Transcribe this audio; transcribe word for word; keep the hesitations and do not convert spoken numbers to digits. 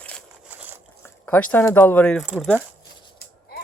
Kaç tane dal var Elif burada?